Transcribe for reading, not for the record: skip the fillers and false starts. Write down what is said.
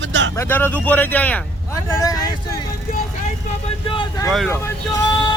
ભાઈ, દરરોજ ઊભો રહી જાય અહીંયા. જોઈ લો.